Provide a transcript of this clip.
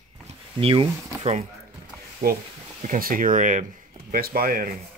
New from, well, you can see here Best Buy and